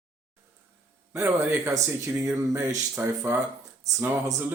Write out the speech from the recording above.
Merhabalar YKS 2025 tayfa sınava hazırlık.